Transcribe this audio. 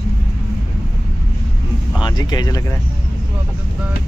हाँ जी, कैसे लग रहा है? बहुत गंदा।